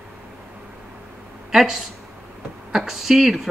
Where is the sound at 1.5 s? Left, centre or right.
Centre.